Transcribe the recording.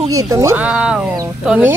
Juguito, mira. Wow, todo.